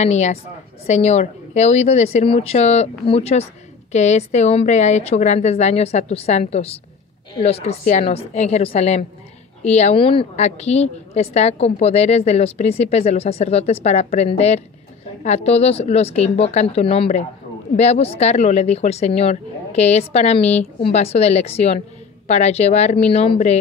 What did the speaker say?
Ananías: Señor, he oído decir muchos que este hombre ha hecho grandes daños a tus santos, los cristianos, en Jerusalén, y aún aquí está con poderes de los príncipes de los sacerdotes para prender a todos los que invocan tu nombre. Ve a buscarlo, le dijo el Señor, que es para mí un vaso de elección, para llevar mi nombre.